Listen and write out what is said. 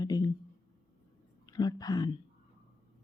ดึง ลอดผ่าน